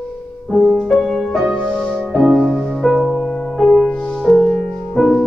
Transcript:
(no speech)